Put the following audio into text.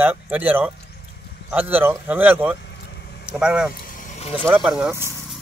வெட்டி தரோம், அது தரோம், செம்மையாக இருக்கும். இங்கே பாருங்க, இந்த சொலை பாருங்க.